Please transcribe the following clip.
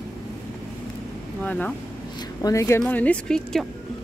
Voilà. On a également le Nesquik.